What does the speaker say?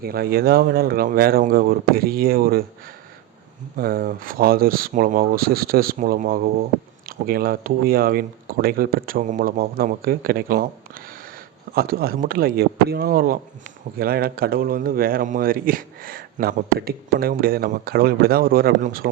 ஓகேங்களா? எதாக வேணாலும் இருக்கலாம். வேறவங்க ஒரு பெரிய ஒரு ஃபாதர்ஸ் மூலமாகவோ சிஸ்டர்ஸ் மூலமாகவோ, ஓகேங்களா, தூய ஆவியின் கொடைகள் பெற்றவங்க மூலமாகவும் நமக்கு கிடைக்கலாம். அது மட்டும் இல்லை, எப்படி வேணாலும் வரலாம். ஓகேங்களா? ஏன்னா கடவுள் வந்து வேறு மாதிரி, நம்ம ப்ரெடிக்ட் பண்ணவே முடியாது. நம்ம கடவுள் இப்படி தான் வருவார் அப்படின்னு நம்ம சொல்ல.